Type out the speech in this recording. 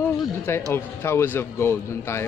Doon tayo, of Towers of Gold. Doon tayo.